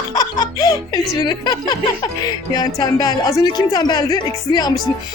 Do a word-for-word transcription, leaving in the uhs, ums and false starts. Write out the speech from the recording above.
Hiçbiri. Yani tembel. Az önce kim tembeldi? İkisini yapmışsın.